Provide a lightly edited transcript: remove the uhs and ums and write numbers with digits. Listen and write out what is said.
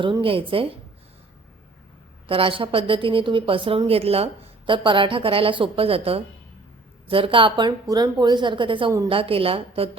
भरून घ्यायचे. तर अशा पद्धतीने तुम्ही पसरवून घेतलं तर पराठा करायला सोपं जातं. जर का आपण पुरणपोळीसारखं त्याचा उंडा केला तर.